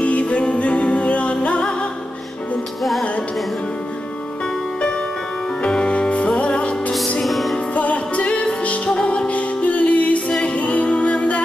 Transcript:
River murarna mot världen. För att du ser, för att du förstår, nu lyser himlen där.